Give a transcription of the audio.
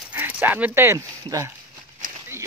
ស្អាតមែនទែនបាទ។